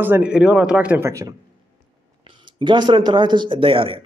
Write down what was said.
ال urinary tract infection. Gastroenteritis، ال diarrhea.